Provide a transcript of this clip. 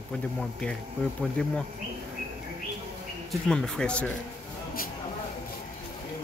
Répondez-moi bien, répondez-moi. Dites-moi mes frères et sœurs.